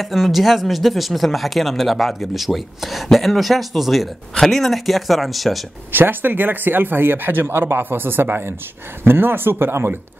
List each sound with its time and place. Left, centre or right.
0.0 s speech: centre
5.9 s speech: right